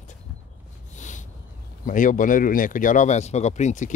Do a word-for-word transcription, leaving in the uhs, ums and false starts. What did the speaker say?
Már jobban örülnék, hogy a Ravens meg a Princi.